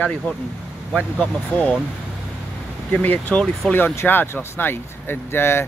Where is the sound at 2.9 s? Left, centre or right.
Left.